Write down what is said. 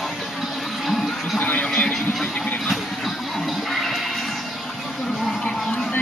僕の嫁よりも咲いてくれます。